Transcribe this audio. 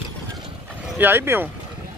E aí, Binho?